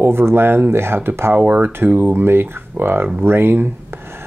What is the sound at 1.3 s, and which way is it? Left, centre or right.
Speech, right.